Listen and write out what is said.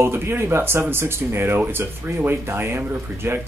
The beauty about 7.62 NATO, it's a 308 diameter projectile.